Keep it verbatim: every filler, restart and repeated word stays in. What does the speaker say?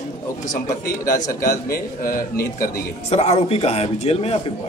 उक्त संपत्ति राज्य सरकार में निहित कर दी गई। सर, आरोपी कहाँ है अभी, जेल में या फिर?